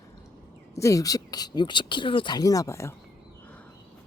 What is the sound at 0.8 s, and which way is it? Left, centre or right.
Speech, centre.